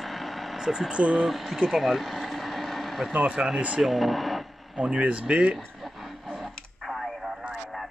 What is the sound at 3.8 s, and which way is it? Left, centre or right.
Radio, centre.